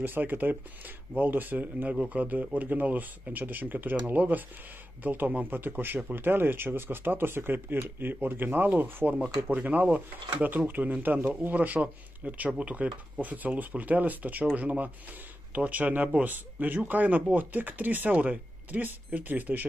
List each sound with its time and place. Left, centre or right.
0.0 s speech: right
1.9 s speech: right